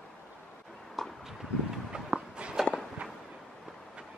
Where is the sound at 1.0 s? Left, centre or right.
Centre.